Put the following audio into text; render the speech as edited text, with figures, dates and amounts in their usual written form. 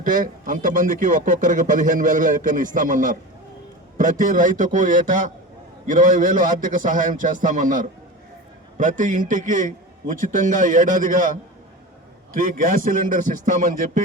అంటే అంతమందికి ఒక్కొక్కరికి 15,000 లెక్కన ఇస్తామన్నారు. ప్రతి రైతుకు ఏటా 20,000 ఆర్థిక సహాయం చేస్తామన్నారు. ప్రతి ఇంటికి ఉచితంగా ఏడాదిగా 3 గ్యాస్ సిలిండర్స్ ఇస్తామని చెప్పి.